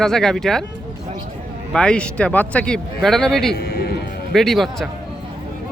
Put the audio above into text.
চাচা গাভিটার 22টা। বাচ্চা কি বেড়া না বেটি? বেটি বাচ্চা।